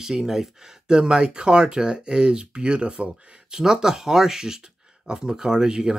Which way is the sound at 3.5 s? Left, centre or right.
Centre.